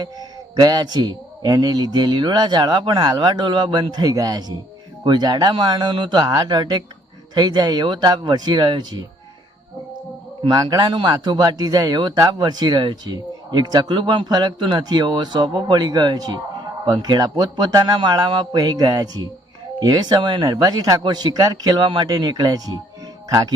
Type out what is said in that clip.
ગયા છે. એને લીધે લીલોડા ઝાડવા પણ હાલવા ડોલવા બંધ થઈ ગયા છે. કોઈ જાડા માણસનું તો હાર્ટ એટેક થઈ જાય એવો તાપ વરસી રહ્યો છે. માંકડાનું માથું ફાટી જાય એવો તાપ વરસી રહ્યો છે. એક ચકલું પણ ફરકતું નથી એવો સોપો પડી ગયો છે. પંખેડા પોતપોતાના માળામાં પહી ગયા છે. એવે સમયે નરભાજી ઠાકોર શિકાર ખેલવા માટે નીકળ્યા છે. ખાખી.